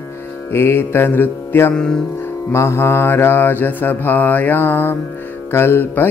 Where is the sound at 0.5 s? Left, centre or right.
Left.